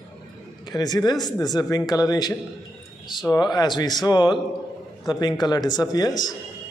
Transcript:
Can you see this? This is a pink coloration. So as we swirl, the pink color disappears.